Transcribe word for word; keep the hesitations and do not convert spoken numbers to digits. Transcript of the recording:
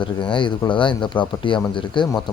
இருக்குங்க. இதுக்குள்ளே தான் இந்த ப்ராப்பர்ட்டி அமைஞ்சிருக்கு. மொத்தம்.